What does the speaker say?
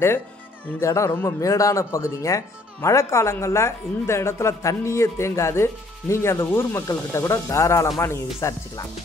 இந்த இடம் ரொம்ப மேடான பகுதிங்க. மழைக்காலங்களில் இந்த இடத்துல தண்ணியே தேங்காது. நீங்கள் அந்த ஊர் மக்கள்கிட்ட கூட தாராளமாக நீங்கள் விசாரிச்சுக்கலாம்.